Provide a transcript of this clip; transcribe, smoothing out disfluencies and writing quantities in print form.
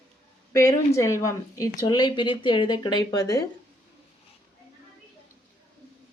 பெருஞ்செல்வம் இச்சொல்லைப் பிரித்து எழுதக் கிடைப்பது.